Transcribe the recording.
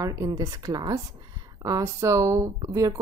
In this class. So we are